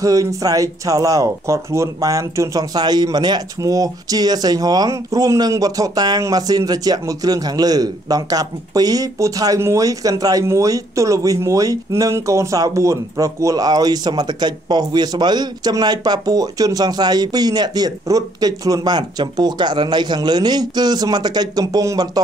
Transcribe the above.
ឃើញស្រែកឆោឡោ។ ឃាត់ខ្លួនបានជនសង្ស័យម្នាក់ឈ្មោះជាសេងហង រួមនឹងវត្ថុតាងម៉ាស៊ីនត្រជាក់មួយគ្រឿងខាងលើ ដង្កាប់2 ពូថៅ1 កន្ត្រៃ1 ទូលវិស1 និងកូនសោ4 ប្រគល់ឲ្យសមត្ថកិច្ចប៉ុស្តិ៍វាលស្បូវ។ ចំណែកបពួកជនសង្ស័យ2នាក់ទៀតរត់គេចខ្លួនបាន។ ចំពោះករណីខាងលើនេះ គឺសមត្ថកិច្ចកំពុងបន្ត